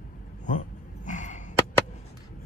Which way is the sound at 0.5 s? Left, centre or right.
Left.